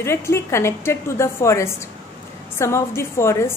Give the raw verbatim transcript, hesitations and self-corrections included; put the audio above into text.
Directly connected to the forest. Some of the forests.